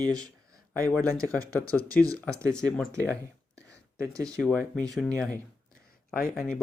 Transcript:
यश आईवडिलांच्या कष्टाचं चीज असल्याचे म्हटले आहे. त्यांच्याशिवाय मी शून्य आहे. आई आणि.